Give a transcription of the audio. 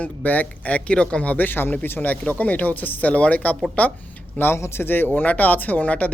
Back একই রকম হবে, সামনে পিছনে একই রকম। এটা হচ্ছে সালোয়ারের কাপড়টা। নাও হচ্ছে যে ওড়নাটা আছে, ওড়নাটা।